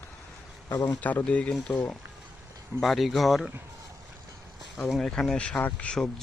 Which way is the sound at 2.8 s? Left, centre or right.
Centre.